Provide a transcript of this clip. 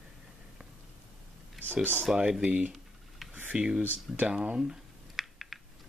So slide the fuse down.